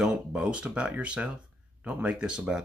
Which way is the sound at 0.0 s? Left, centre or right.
Centre.